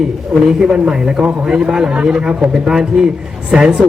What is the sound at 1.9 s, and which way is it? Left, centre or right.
Speech, right.